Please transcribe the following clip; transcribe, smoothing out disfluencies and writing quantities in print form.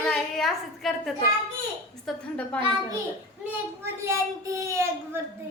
नाही, असंच करतात, नुसतं थंड पाणी करतात. मी एक भरली आणि ती एक भरते.